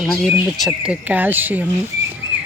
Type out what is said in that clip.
இரும்பு சத்து, கால்சியம்.